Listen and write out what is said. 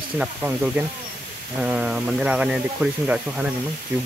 Napangjolgen, manderang agane decoration ga·suahana niming.